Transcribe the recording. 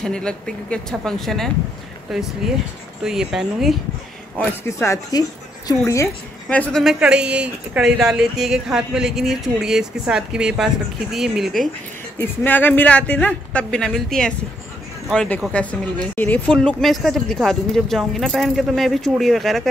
नहीं लगते क्योंकि अच्छा फंक्शन है तो इसलिए तो ये पहनूंगी। और इसके साथ की चूड़िए, वैसे तो मैं कढ़ाई डाल लेती है एक हाथ में, लेकिन ये चूड़िए इसके साथ की मेरे पास रखी थी, ये मिल गई। इसमें अगर मिलाती ना तब भी ना मिलती है ऐसी। और देखो कैसे मिल गई। ये फुल लुक में इसका जब दिखा दूंगी, जब जाऊंगी ना पहन के, तो मैं अभी चूड़ी वगैरह।